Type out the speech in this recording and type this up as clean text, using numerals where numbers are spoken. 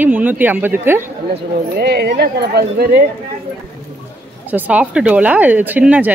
350க்கு. என்ன சொல்லுவாங்க, என்ன சிலப்பா அதுக்கு பேரு? ஸோ சாஃப்ட் டோலா, சின்ன.